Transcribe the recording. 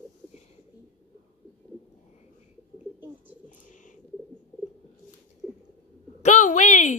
Go away!